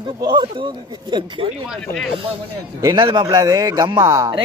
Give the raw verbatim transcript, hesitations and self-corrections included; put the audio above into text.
என்னது மாப்பிள்ள அது? கம்மா.